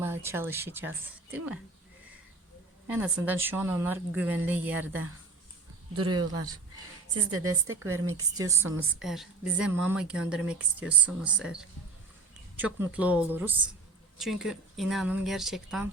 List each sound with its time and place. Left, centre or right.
0.0 s speech: centre
2.8 s a woman's voice: centre
6.0 s a woman's voice: right
8.1 s a woman's voice: centre